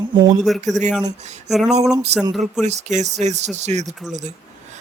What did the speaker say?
3 പേർക്കെതിരെയാണ് Ernakulam central police case register ചെയ്തിട്ടുള്ളത്.